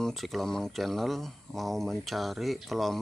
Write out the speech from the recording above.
Si Kelomang Channel mau mencari kelomang.